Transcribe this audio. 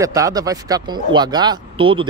Vai ficar com o H todo.